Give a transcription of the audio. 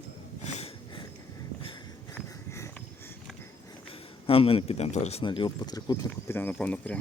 А ми не підемо зараз наліво по трикутнику, підемо, напевно, прямо.